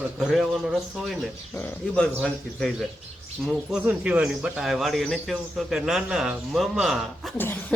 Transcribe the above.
ઘરે આવવાનો રસ્તો હોય ને એ બાજુ હાલતી થઈ જાય. હું કહું છું ને શિવાની, બટા આ વાડીએ નથી એવું, તો કે ના ના મમા.